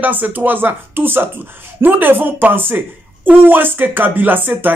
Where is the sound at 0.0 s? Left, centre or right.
Right.